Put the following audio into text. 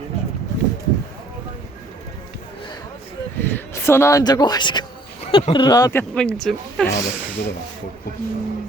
Sana ancak o aşkım. Rahat yapmak için. Aa bak şurada da var. Korktum.